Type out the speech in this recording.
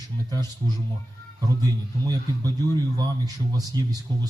Що ми теж служимо родині. Тому я підбадьорюю вам, якщо у вас є військово.